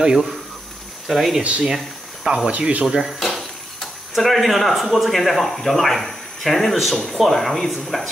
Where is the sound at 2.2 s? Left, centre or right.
Centre.